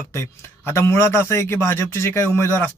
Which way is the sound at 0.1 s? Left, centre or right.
Left.